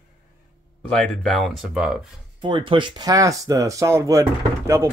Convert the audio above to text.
Lighted valance above. Before we push past the solid wood double